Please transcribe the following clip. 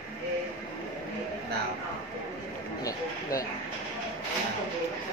Nào. Đây.